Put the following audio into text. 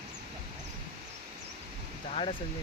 झाड असेल.